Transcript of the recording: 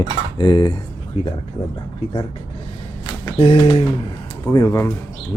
Quick Arc, dobra, Quick Arc. Powiem Wam,